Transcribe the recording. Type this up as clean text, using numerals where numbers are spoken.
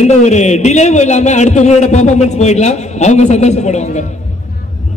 எந்த ஒரு டிலேவும் இல்லாம அடுத்து உங்களோட பெர்ஃபார்மன்ஸ் போயிடலாம், அவங்க சந்தோஷப்படுவாங்க.